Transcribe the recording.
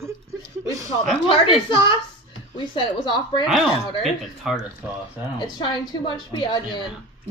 We've called it tartar sauce. We said it was off-brand chowder. I don't get the tartar sauce. I don't. It's trying too much to be onion.